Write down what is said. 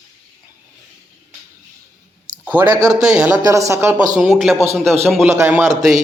खोड्या करतंय ह्याला त्याला सकाळपासून उठल्यापासून त्या शंभूला काय मारतंय.